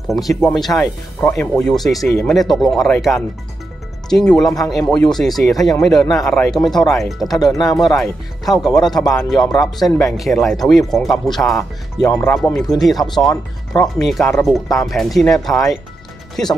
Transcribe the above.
ผมคิดว่าไม่ใช่ เพราะ MOU 44 ไม่ได้ตกลงอะไรกัน จริงอยู่ลำพัง MOU 44 ถ้ายังไม่เดินหน้าอะไรก็ไม่เท่าไหร่ แต่ถ้าเดินหน้าเมื่อไหร่ เท่ากับว่ารัฐบาลยอมรับเส้นแบ่งเขตไหล่ทวีปของกัมพูชา ยอมรับว่ามีพื้นที่ทับซ้อน เพราะมีการระบุตามแผนที่แนบท้าย ที่สำ